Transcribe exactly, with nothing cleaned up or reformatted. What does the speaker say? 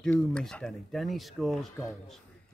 Do miss Denny. Denny scores goals.